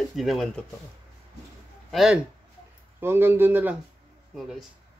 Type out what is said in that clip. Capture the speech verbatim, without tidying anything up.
Hindi naman totoo. Ayan. So hanggang doon na lang. No guys.